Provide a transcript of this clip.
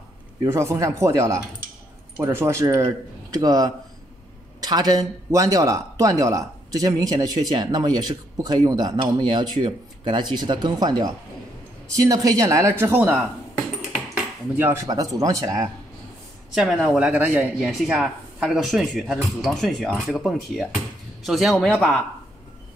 比如说风扇破掉了，或者说是这个插针弯掉了、断掉了，这些明显的缺陷，那么也是不可以用的。那我们也要去给它及时的更换掉。新的配件来了之后呢，我们就要是把它组装起来。下面呢，我来给大家演示一下它这个顺序，它的组装顺序啊。这个泵体，首先我们要把